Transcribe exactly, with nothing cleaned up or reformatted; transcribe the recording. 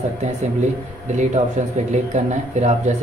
सकते हैं। Simply delete option पे क्लिक करना है। फिर आप जैसे।